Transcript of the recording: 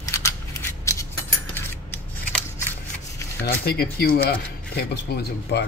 And I'll take a few tablespoons of butter.